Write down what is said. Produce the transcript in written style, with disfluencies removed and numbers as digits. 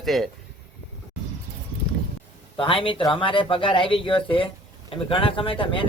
છે. તો હા મિત્રો, અમારે પગાર આવી ગયો છે. અમે ઘણા સમયથી મહેનત.